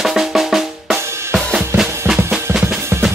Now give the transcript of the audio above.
(no speech)